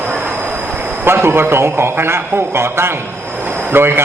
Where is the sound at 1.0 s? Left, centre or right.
Right.